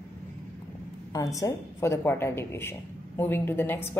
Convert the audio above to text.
Answer for the quartile deviation. Moving to the next